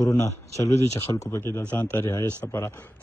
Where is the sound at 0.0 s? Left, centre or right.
Left.